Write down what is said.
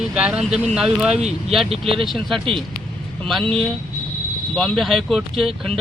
गायरान जमीन नावी व्हावी या डिक्लेरेशनसाठी माननीय बॉम्बे हायकोर्टचे खंड.